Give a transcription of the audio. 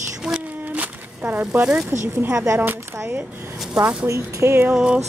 Shrimp. Got our butter, because you can have that on this diet. Broccoli, kale.